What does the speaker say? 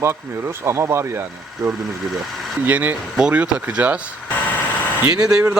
Bakmıyoruz ama var yani gördüğünüz gibi. Yeni boruyu takacağız. Yeni devir.